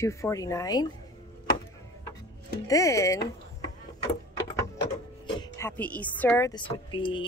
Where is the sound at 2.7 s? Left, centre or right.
Centre.